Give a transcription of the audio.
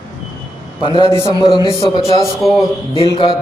15 दिसंबर 1950 को दिल का